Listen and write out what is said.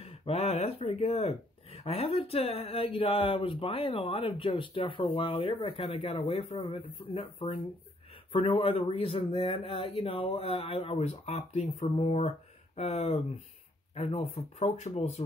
Wow, that's pretty good. I haven't, you know, I was buying a lot of Joe stuff for a while there, but I kind of got away from it for no other reason than, you know, I was opting for more, I don't know if approachable is the